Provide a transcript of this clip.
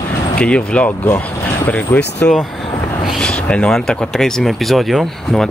Che io vloggo, perché questo è il 94esimo episodio.